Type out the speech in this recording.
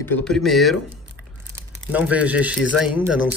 Pelo primeiro. Não veio GX ainda, não.